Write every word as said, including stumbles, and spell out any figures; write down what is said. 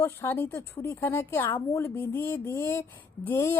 শানিত ছুরিখানাকে আমূল বিঁধিয়ে দিয়ে যেই।